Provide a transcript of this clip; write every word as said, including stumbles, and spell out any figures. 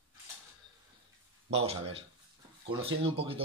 Vamos a ver, conociendo un poquito